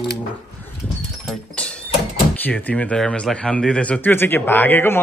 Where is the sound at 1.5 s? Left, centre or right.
Centre.